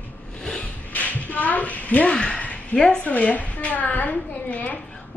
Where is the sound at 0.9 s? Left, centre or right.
Left.